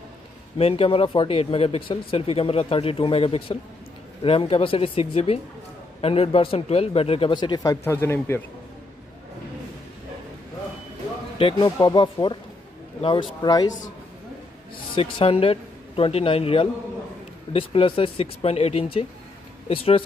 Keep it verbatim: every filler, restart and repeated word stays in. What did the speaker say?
Main camera forty-eight megapixel, selfie camera thirty-two megapixel, RAM capacity six G B, Android version twelve, battery capacity five thousand milliamp hour. Tecno Pova four, now its price six hundred twenty-nine riyal, display size six point eight inch, storage.